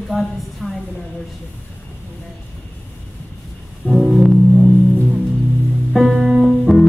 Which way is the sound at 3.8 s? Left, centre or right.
Centre.